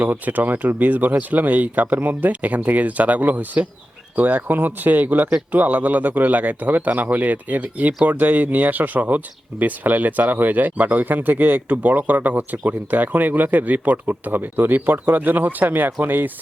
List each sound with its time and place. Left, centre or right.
0.0 s speech: right